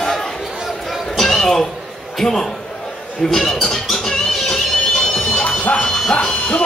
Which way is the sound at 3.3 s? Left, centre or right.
Centre.